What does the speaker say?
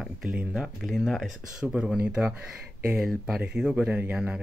Glinda. Glinda es súper bonita. El parecido con Ariana.